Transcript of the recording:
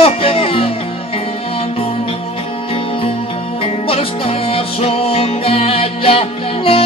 Πεθάνω. Μωρέ στα σοκάλια.